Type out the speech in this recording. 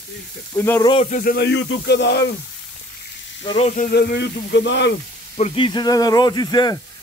Naročite se na YouTube kanal. Naročite se na YouTube kanal, pritisnite, naroči se.